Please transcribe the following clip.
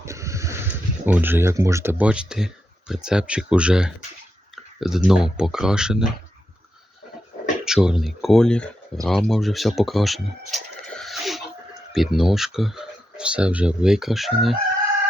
Отже, як можете бачити, прицепчик уже дно покрашене, чорний колір, рама вже вся покрашена, підножка, все вже викрашене.